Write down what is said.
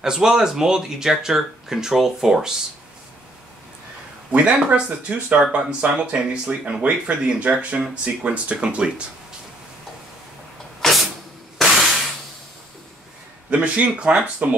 as well as mold ejector control force. We then press the two start buttons simultaneously and wait for the injection sequence to complete. The machine clamps the mold.